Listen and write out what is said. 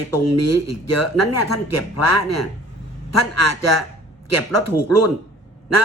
ตรงนี้อีกเยอะนั้นเนี่ยท่านเก็บพระเนี่ย ท่านอาจจะเก็บแล้วถูกรุ่น นะ